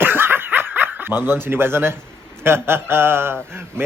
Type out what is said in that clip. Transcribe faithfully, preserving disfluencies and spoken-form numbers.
মানুহজন চিনি পাইছানে?